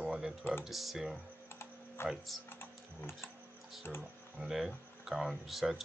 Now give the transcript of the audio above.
Want them to have the same height. Good. So and then you can decide to.